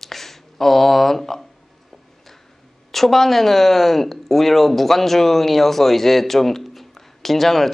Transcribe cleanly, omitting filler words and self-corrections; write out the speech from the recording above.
초반에는 오히려 무관중이어서 이제 좀 긴장을